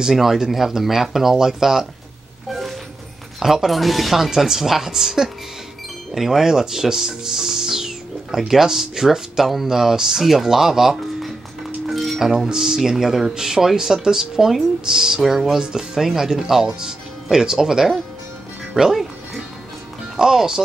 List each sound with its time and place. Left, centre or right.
0.1 s speech: centre
3.3 s speech: centre
12.4 s speech: centre
20.2 s speech: centre